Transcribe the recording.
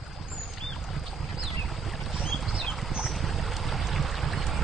(no speech)